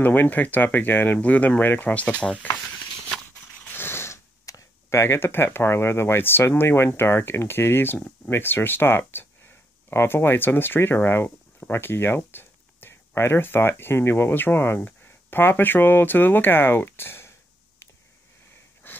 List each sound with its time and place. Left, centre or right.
0.0 s speech: left
3.7 s a sound: left
4.8 s speech: left
18.8 s wheeze: left